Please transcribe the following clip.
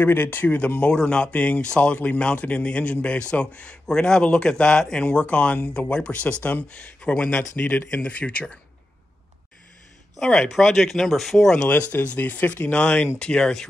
Attributed to the motor not being solidly mounted in the engine bay. So we're going to have a look at that and work on the wiper system for when that's needed in the future. All right, project number 4 on the list is the 59 TR3.